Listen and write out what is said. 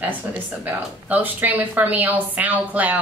That's what it's about. Go stream it for me on SoundCloud.